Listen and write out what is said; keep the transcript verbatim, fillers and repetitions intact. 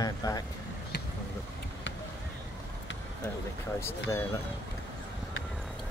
Stand back on the Velvet Coaster there, look.